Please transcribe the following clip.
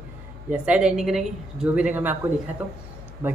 या शायद एंडिंग रहेगी, जो भी रहेगा मैं आपको दिखाता हूँ।